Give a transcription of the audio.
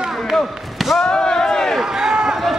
Go!